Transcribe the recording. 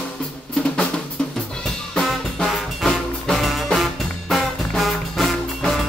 (no speech)